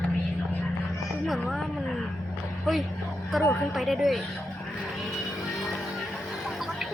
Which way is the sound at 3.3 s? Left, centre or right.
Centre.